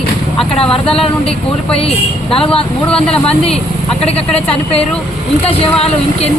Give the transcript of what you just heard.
అక్కడ వరదల నుండి కూలిపోయి 300 మంది అక్కడికక్కడే చనిపోయారు. ఇంకా శవాలు ఇంకెన్ని.